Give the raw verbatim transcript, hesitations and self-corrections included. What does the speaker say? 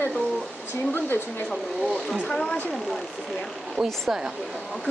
또 지인분들 중에서도 좀 사용하시는 분 있으세요? 어, 있어요. 어,